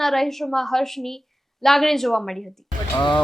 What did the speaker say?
રહીશોમાં હર્ષની લાગણી જોવા મળી હતી.